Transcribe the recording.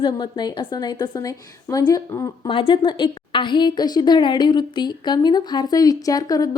जमत नाही, असं नाही, तसं नाही. म्हणजे माझ्यातनं एक आहे एक अशी धडाडी वृत्ती का मी ना फारसा विचार करत.